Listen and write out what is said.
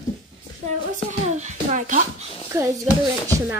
So I also have my cup because you got to rinse your mouth.